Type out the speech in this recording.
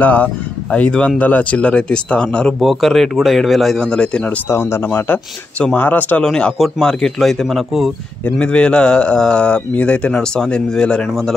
500 చిల్లర అయితే ఇస్తూ ఉన్నారు. బోకర్ రేట్ కూడా 7,500 అయితే నడుస్తూ ఉందన్నమాట. సో మహారాష్ట్రలోని అకోట్ మార్కెట్లో అయితే మనకు 8,000 మీదైతే నడుస్తూ ఉంది, 8,200.